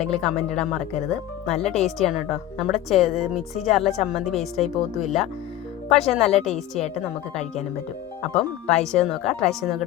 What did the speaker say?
Comment ഇടാൻ മറക്കരുത്. നല്ല ടേസ്റ്റിയാണ് കേട്ടോ. നമ്മുടെ മിക്സി ജാറിലെ ചമ്മന്തി വേസ്റ്റായി പോകത്തുമില്ല, പക്ഷേ നല്ല ടേസ്റ്റി ആയിട്ട് നമുക്ക് കഴിക്കാനും പറ്റും. അപ്പം ട്രൈ ചെയ്ത് നോക്കാം. ട്രൈ ചെയ്ത് നോക്കിയിട്ട്.